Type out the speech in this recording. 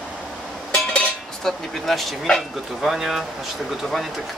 Ostatnie 15 minut gotowania. Znaczy to gotowanie tak